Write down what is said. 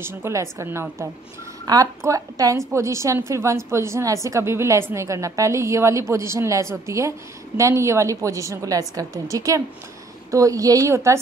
को लेस करना होता है। आपको टेंस पोजीशन फिर वंस पोजीशन ऐसे कभी भी लेस नहीं करना, पहले ये वाली पोजीशन लेस होती है, then ये वाली पोजीशन को लेस करते हैं, ठीक है। तो यही होता है।